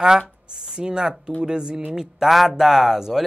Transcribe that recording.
Assinaturas ilimitadas. Olha.